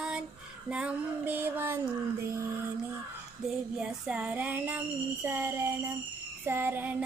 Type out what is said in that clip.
நம்பி வந்தேனே. திவ்ய சரணம் சரணம் சரணம்.